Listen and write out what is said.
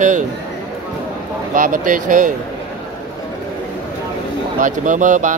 បាទ បន្ទាយឈើ បាទ ចាំមើលមើលបាន។